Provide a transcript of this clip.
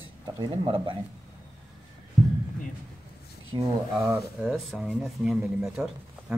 تقريبا مربعين. QRS سوينا 2 ملم.